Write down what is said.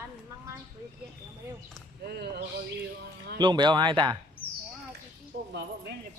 มั่งไม่ไปเรียกมาเร็ว เออเอาเก้าอี้มา ลงไปเอาให้ตา ผมบอกว่าแม่นเลย